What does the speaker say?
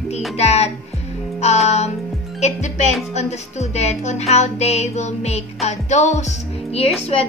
That it depends on the student on how they will make those years, whether